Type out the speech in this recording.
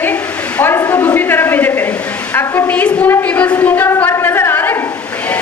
और इसको दूसरी तरफ मेजर करें। आपको टी स्पून और टेबल स्पून का फर्क नजर आ रहा है?